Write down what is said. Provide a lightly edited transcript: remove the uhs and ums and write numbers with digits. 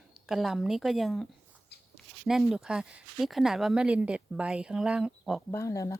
กระหล่ำนี่ก็ยัง แน่นอยู่ค่ะ นี่ขนาดว่าแม่ลินเด็ดใบข้างล่างออกบ้างแล้วนะ